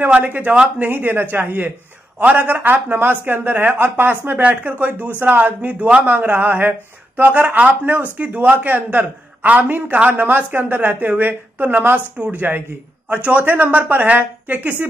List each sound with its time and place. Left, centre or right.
0.1 s a woman's voice: right
4.4 s a woman's voice: right
6.1 s a woman's voice: right